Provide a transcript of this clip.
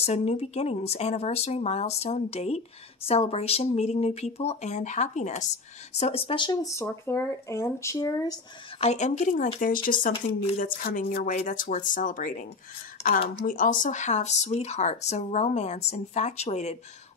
So new beginnings, anniversary, milestone, date, celebration, meeting new people, and happiness. So especially with Stork there and Cheers, I am getting like there's just something new that's coming your way that's worth celebrating. We also have Sweetheart, so romance, infatuated.